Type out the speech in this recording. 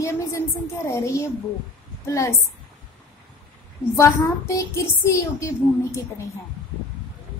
में जनसंख्या रह रही है वो, प्लस वहां पे कृषि योग्य भूमि कितनी है।